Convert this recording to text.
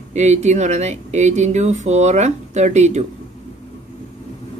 80 എന്ന് പറയുന്നത് 8 into 4 32.